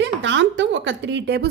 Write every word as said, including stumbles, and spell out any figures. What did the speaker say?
దాంతో ఒక three table.